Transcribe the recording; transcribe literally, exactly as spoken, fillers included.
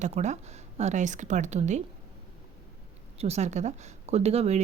కూడా రైస్కి పడుతుంది. చూసారు కదా, కొద్దిగా వేడి.